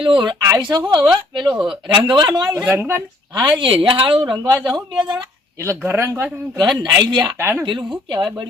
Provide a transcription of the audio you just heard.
પેલું આવ્યું છે હું હવે પેલું રંગવાનું આવ્યું છે. રંગવાનું? હા, એ હારું રંગવા જવું બે જણા. એટલે ઘર રંગવા? ઘર નાઈ લ્યા. તાણ? પેલું શું કહેવાય બળી?